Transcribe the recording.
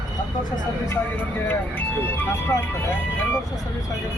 10 ವರ್ಷ ಸರ್ವಿಸ್ ಆಗಿರೋರಿಗೆ ನಷ್ಟ ಆಗ್ತದೆ, 2 ವರ್ಷ ಸರ್ವಿಸ್ ಆಗಿರೋರಿಗೆ.